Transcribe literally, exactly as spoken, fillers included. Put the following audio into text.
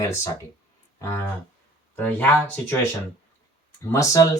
मेल्ससाठी. तर ह्या situation muscle.